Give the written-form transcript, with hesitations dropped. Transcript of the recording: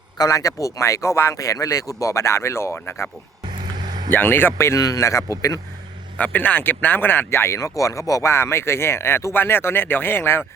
กำลังจะปลูกใหม่ก็วางแผนไว้เลยขุดบ่อบาดาลไว้รอนะครับผม อย่างนี้ก็เป็นนะครับผมเป็นอ่างเก็บน้ำขนาดใหญ่เมื่อก่อนเขาบอกว่าไม่เคยแห้งทุกวันเนี่ยตอนนี้เดี๋ยวแห้งแล้ว